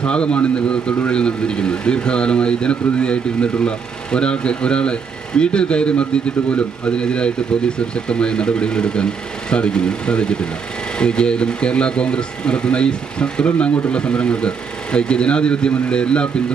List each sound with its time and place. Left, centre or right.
0.0 s speech: left